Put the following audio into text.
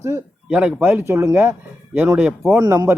எனக்கு பதில் சொல்லுங்கள். என்னுடைய ஃபோன் நம்பர்.